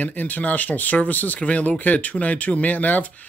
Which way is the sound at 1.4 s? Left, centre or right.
Left.